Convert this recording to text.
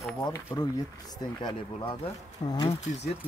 Olib borib 1.7 стенка li bo'ladi. 770.